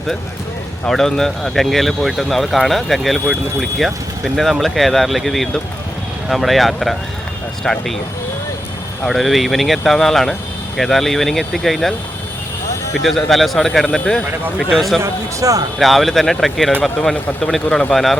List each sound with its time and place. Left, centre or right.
0.9 s speech: centre
9.0 s speech: centre
13.1 s speech: centre
15.0 s a man's voice: right
15.8 s a man's voice: centre